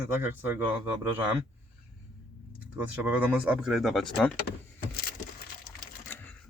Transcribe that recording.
Tak jak sobie go wyobrażałem. Tylko trzeba, wiadomo, zupgrade'ować to.